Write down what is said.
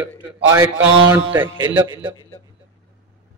I can't help.